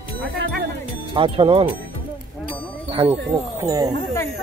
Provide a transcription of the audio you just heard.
4,000원. 단수는 크네.